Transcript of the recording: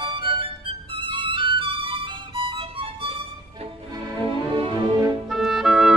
(no speech)